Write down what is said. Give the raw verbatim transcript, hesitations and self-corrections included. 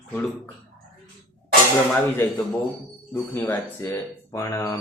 થોડુંક પ્રોબ્લેમ આવી જાય તો બહુ દુઃખની વાત છે, પણ.